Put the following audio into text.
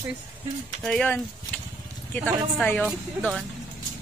So, yun. Kita-kits tayo doon.